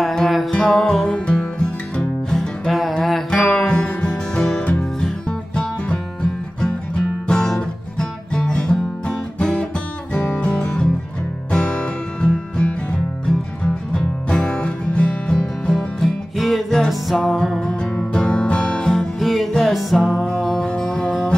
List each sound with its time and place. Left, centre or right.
0.0 s music: centre
1.0 s music: centre
2.7 s music: centre
3.3 s music: centre
7.2 s music: centre
13.9 s music: centre
16.0 s music: centre
18.8 s music: centre
20.4 s music: centre